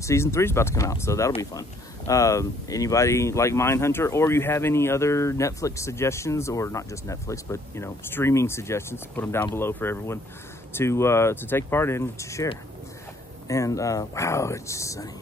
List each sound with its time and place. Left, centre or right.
0.0 s speech: centre